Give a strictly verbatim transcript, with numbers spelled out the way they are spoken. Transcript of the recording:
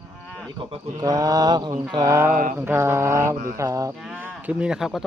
วันนี้ขอบพระคุณ ครับขอบคุณครับขอบคุณครับสวัสดีครับ คลิปนี้นะครับก็